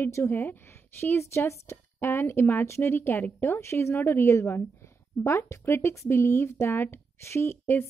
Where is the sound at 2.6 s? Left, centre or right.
Left.